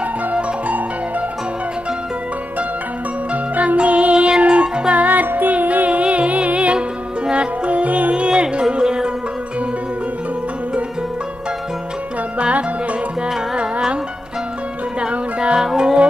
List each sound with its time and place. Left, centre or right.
0.3 s music: right
3.5 s music: right
5.0 s music: right; by 9.1 s centre
12.4 s music: right
15.0 s music: right